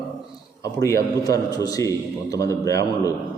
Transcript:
అప్పుడు ఈ అద్భుతాన్ని చూసి కొంతమంది బ్రాహ్మణులు.